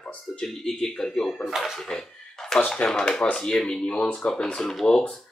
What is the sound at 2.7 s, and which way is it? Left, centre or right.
Speech, centre.